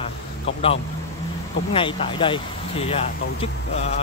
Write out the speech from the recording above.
Cộng đồng cũng ngay tại đây thì tổ chức.